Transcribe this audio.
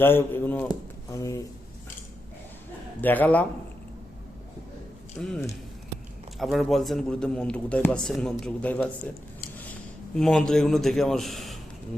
যাই হোক, এগুলো আমি দেখালাম। আপনারা বলছেন গুরুদেব মন্ত্র কোথায় পাচ্ছেন, মন্ত্র কোথায় পাচ্ছেন? মন্ত্র এগুলো থেকে আমার।